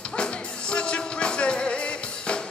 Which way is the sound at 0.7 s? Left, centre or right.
Left.